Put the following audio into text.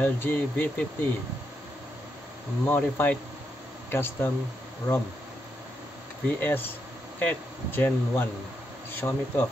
LG V50 modified custom ROM VS8 Gen 1 Xiaomi 12.